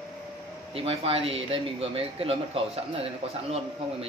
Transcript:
Tìm wifi thì đây mình vừa mới kết nối mật khẩu sẵn rồi, nó có sẵn luôn, không thì mình.